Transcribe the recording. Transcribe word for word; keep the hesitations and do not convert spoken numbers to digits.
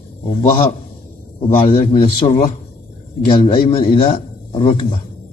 والظهر، وبعد ذلك من السرة الجانب الأيمن إلى الركبة.